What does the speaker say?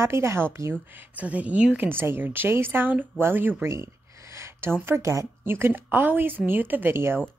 Happy to help you so that you can say your J sound while you read. Don't forget, you can always mute the video.